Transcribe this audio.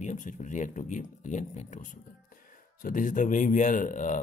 So it will react to give again pentose sugar. So this is the way we are